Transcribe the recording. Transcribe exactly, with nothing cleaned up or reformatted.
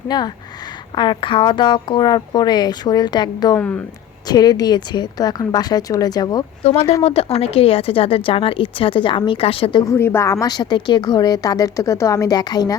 না। আর খাওয়া দাওয়া করার পরে শরীরটা একদম ছেড়ে দিয়েছে, তো এখন বাসায় চলে যাব। তোমাদের মধ্যে অনেকেরই আছে যাদের জানার ইচ্ছা আছে যে আমি কার সাথে ঘুরি বা আমার সাথে কে ঘোরে, তাদের থেকে তো আমি দেখাই না।